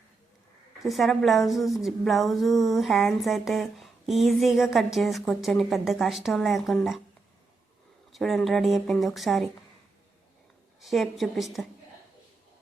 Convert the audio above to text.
చూసారా, blouse hands అయితే ఈజీగా కట్ చేసుకోవచ్చండి, పెద్ద కష్టం లేకుండా. చూడండి, రెడీ అయిపోయింది. ఒకసారి షేప్ చూపిస్తా.